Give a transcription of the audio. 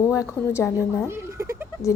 ও এখনও জানে না যে।